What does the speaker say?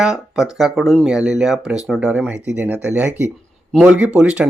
पथकाकडून मिळालेल्या प्रेसनोटद्वारे माहिती देण्यात आली आहे की मोलगी पोलीस ठाणे.